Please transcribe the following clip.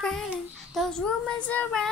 Spreading those rumors around.